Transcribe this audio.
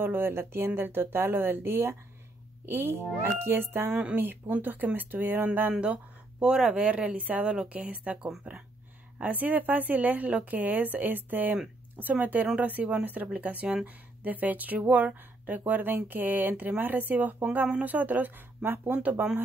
Lo de la tienda, el total, lo del día. Y aquí están mis puntos que me estuvieron dando por haber realizado lo que es esta compra. Así de fácil es lo que es someter un recibo a nuestra aplicación de Fetch Reward. Recuerden que entre más recibos pongamos nosotros, más puntos vamos.